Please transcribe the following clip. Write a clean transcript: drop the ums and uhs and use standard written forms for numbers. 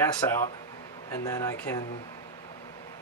Gas out, and then I can